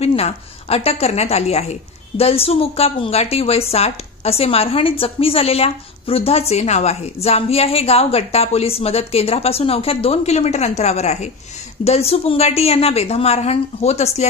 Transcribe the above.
आरोपींना अटक करण्यात आली आहे. दलसू मुक्का पुंगाटी वय 60 असे मारहाणीत जखमी झालेल्या वृद्धाचे नाव आहे. जांभिया हे गाव गट्टा पोलीस मदत केंद्रापासून अवघ्या 2 किलोमीटर अंतरावर आहे. दलसू पुंगाटी यांना बेदम मारहाण होत असल्या.